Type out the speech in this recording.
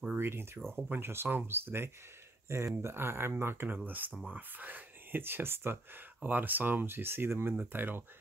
We're reading through a whole bunch of Psalms today, and I'm not going to list them off. It's just a lot of Psalms. You see them in the title.